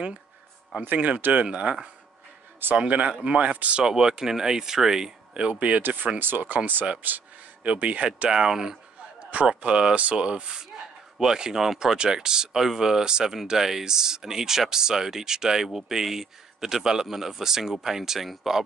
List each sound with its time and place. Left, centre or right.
0.9 s speech: right
3.8 s speech: centre
5.5 s speech: right
5.8 s speech: right
7.0 s a sound: right
7.7 s speech: right
8.3 s speech: centre